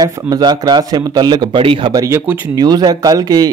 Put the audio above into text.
मुज़ाकरात से मुतल्लिक बड़ी खबर। ये कुछ न्यूज़ है कल के।